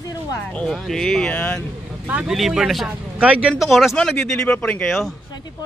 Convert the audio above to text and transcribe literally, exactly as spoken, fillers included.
zero one. Okay, yan. Deliver Bago po yan, na siya. bago. Kahit ganitong oras, ma'am, nagdi-deliver pa rin kayo? twenty-four.